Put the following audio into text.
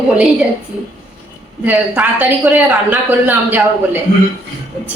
বলেই যাচ্ছি, তাড়াতাড়ি করে রান্না করলাম যাও বলে।